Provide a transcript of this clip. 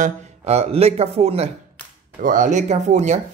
Lecafone này, gọi là Lecafone nhé.